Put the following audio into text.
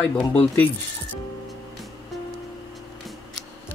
Ang voltage.